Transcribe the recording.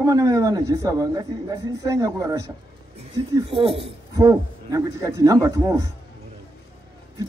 Vakomana vaiva naJesu ava ngatisanya kuvarasha, titi 4 4, nyange tikati number 12.